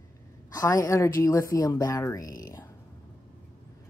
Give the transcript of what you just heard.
High energy lithium battery.